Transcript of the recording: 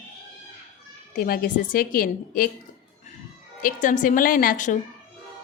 ધીમા ગેસે શેકીને એક એક ચમચી મલાઈ નાખશું.